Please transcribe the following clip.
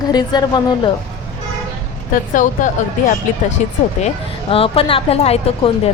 घरी जर बनवलं तर चव तर अगदी आपली तशीच होते, पण आपल्याला आयतं कोण देणार?